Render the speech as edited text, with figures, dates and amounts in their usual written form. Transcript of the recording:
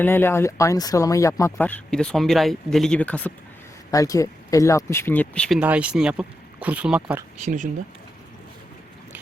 Ile aynı sıralamayı yapmak var. Bir de son bir ay deli gibi kasıp belki 50-60 bin, 70 bin daha iyisini yapıp kurtulmak var işin ucunda.